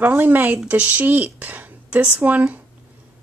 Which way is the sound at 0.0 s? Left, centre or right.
Right.